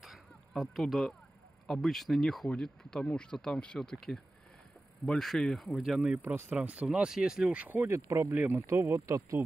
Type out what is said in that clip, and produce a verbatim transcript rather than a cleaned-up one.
Оттуда обычно не ходит, потому что там все-таки большие водяные пространства. У нас, если уж ходит проблемы, то вот оттуда.